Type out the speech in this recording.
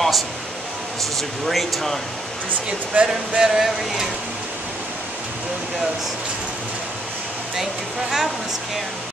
Awesome. This is a great time. Just gets better and better every year. It really does. Thank you for having us, Karen.